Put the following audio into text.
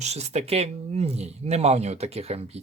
Щось таке. Ні, нема в нього таких амбіцій.